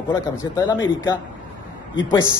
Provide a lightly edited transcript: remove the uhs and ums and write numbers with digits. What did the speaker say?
La camiseta del América. Y pues